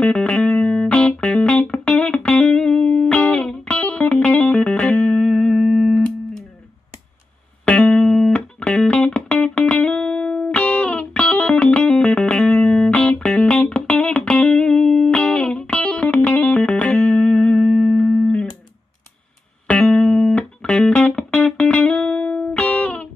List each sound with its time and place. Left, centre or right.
0.0 s music: left; by 6.0 s centre
7.6 s music: left
8.0 s music: centre
8.5 s music: left
13.5 s music: centre
19.7 s music: left